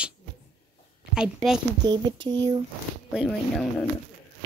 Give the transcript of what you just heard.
I bet he gave it to you. Wait, wait, no, no, no.